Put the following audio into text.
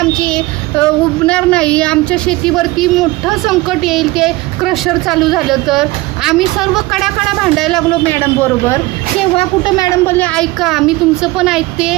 आमची उबणार नाही, आमच्या शेतीवरती मोठं संकट येईल ते क्रशर चालू झालं तर. आम्ही सर्व कडाकडा भांडायला लागलो मॅडम बरोबर. तेव्हा कुठं मॅडम बोलले, ऐका, मी तुमचं पण ऐकते.